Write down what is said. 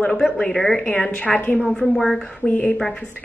Little bit later, and Chad came home from work. We ate breakfast.